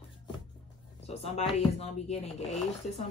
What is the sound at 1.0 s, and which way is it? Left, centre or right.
Speech, left.